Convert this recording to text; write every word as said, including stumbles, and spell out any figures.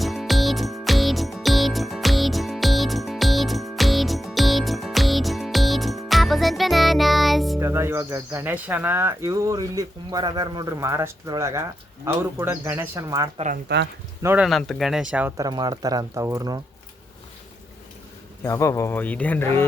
Eat, eat, eat, eat, eat, eat, eat, eat, eat, eat apples and bananas. ಅದ ಇವಾಗ ಗಣೇಶನ ಇವ್ರು ಇಲ್ಲಿ ಕುಂಬಾರ ಅದಾರ ನೋಡ್ರಿ ಮಹಾರಾಷ್ಟ್ರದೊಳಗ. ಅವರು ಕೂಡ ಗಣೇಶನ್ ಮಾಡ್ತಾರಂತ. ನೋಡೋಣ ಅಂತ ಗಣೇಶ ಯಾವ ಥರ ಮಾಡ್ತಾರಂತ ಅವ್ರನು. ಯಾವ ಇದೇನ್ರಿ?